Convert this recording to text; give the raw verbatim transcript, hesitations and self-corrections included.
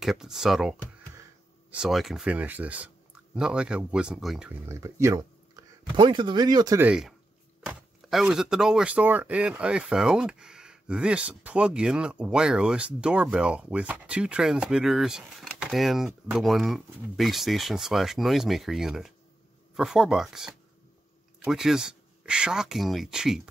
Kept it subtle so I can finish this. Not like I wasn't going to anyway, but you know. Point of the video today. I was at the dollar store and I found this plug-in wireless doorbell with two transmitters and the one base station slash noisemaker unit for four bucks, which is shockingly cheap.